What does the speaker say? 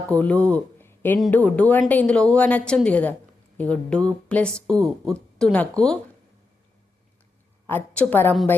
కులు. ఎండు, డు అంటే ఇందులో ఊ అని వచ్చింది కదా, ఇగో do plus ఉ ఉత్తునకు అచ్చు పరంబై.